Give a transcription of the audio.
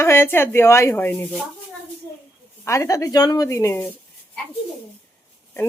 হয়েছে আর দেওয়াই হয়নি গো। আরে তাদের জন্মদিনে।